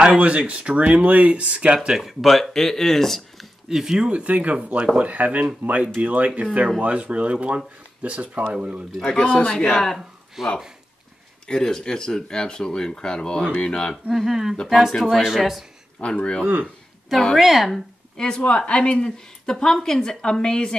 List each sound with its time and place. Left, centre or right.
0.0 s speech: right
2.0 s speech: centre
3.6 s speech: centre
4.1 s speech: right
9.1 s speech: left
10.4 s speech: centre
11.4 s speech: centre
14.1 s speech: centre
14.9 s speech: centre
15.2 s speech: centre
16.0 s speech: left
17.4 s speech: centre
18.1 s a woman's voice: centre